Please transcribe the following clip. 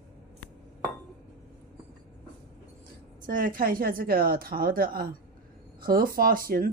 再看一下这个桃的啊，荷花形。